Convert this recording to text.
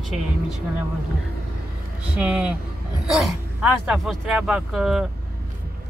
Ce mici când le-am văzut. Și asta a fost treaba că.